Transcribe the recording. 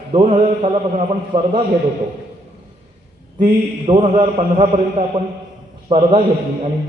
2000 सालापासून आपण स्पर्धा घेत होतो, ती 2015पर्यंत आपण स्पर्धा घेतली आणि.